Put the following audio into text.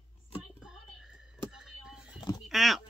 Ow.